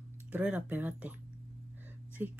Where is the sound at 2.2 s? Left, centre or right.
Centre.